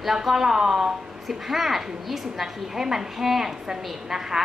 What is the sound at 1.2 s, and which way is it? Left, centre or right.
A woman's voice, centre.